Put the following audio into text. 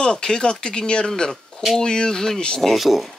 は計画的にやるんだらこういうふうにして。あ、そう。